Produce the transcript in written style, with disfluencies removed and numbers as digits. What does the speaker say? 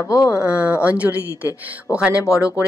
অঞ্জলি দিতে। ওখানে বড় করে।